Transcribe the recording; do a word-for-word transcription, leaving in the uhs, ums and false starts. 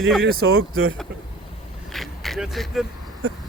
Silivri soğuktur. Gerçekten.